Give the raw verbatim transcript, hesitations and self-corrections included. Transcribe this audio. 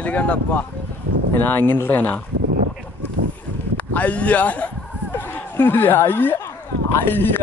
കണ്ടപ്പാ. എന്നാ ഇങ്ങനെ. അയ്യ അയ്യ അയ്യ.